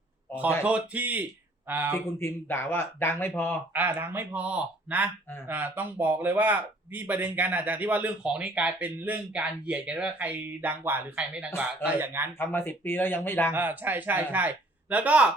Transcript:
อ๋อ ขอโทษที่ ที่คุณพิมพ์ด่าว่าดังไม่พอ ดังไม่พอนะ ต้องบอกเลยว่าที่ประเด็นกันอาจจะที่ว่าเรื่องของนี่กลายเป็นเรื่องการเหยียดกันว่าใครดังกว่าหรือใครไม่ดังกว่าอะไรอย่างนั้น ทำมา10 ปีแล้วยังไม่ดัง ใช่ใช่ใช่แล้วก็